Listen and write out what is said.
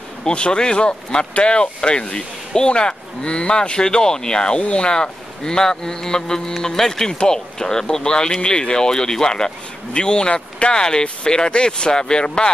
Un sorriso, Matteo Renzi. Una Macedonia, una melting pot, all'inglese voglio dire, guarda, di una tale efferatezza verbale.